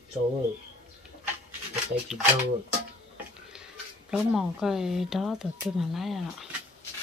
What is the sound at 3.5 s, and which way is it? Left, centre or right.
Speech, centre.